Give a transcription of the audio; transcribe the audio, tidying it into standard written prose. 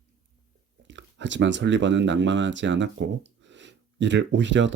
하지만 설리번은 낙담하지 않았고 이를 오히려